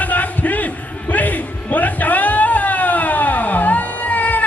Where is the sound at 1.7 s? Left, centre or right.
Left.